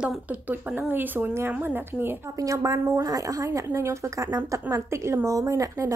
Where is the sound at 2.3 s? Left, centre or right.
Right.